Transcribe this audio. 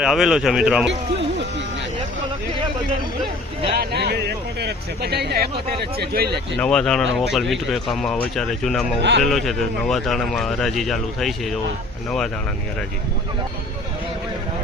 આવેલો છે મિત્રો આમાં. નવા ધાણાનો વકલ મિત્રો એક આમાં વચારે જૂનામાં ઉતરેલો છે, તો નવા ધાણામાં હરાજી ચાલુ થઈ છે. જો નવા ધાણાની હરાજી.